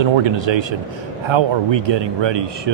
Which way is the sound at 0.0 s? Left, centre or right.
Right.